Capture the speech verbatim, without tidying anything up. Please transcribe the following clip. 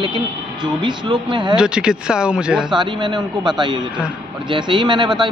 लेकिन जो भी श्लोक में है, जो चिकित्सा है वो मुझे वो सारी मैंने उनको बताई है। हाँ। और जैसे ही मैंने बताई।